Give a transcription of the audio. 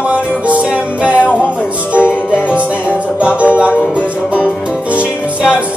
One who can send me home and straight that stands above her like a wizard. She was.